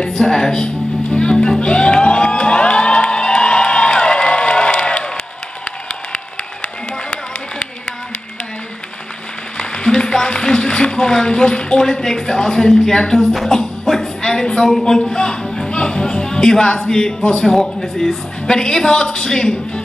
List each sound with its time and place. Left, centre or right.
0.1 s speech: centre
0.7 s music: left
9.6 s speech: left
13.8 s a sound: centre
14.9 s music: centre
16.9 s speech: left
17.7 s speech: centre
18.5 s speech: centre